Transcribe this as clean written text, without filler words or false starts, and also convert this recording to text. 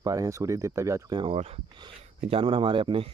पा रहे हैं सूर्य देवता भी आ चुके हैं और जानवर हमारे अपने।